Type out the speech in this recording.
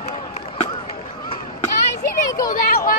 Guys, he didn't go that way.